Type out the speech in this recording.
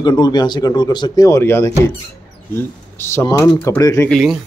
Control भी यहाँ से कंट्रोल कर सकते हैं। और यहाँ देखिए सामान कपड़े रखने के लिए।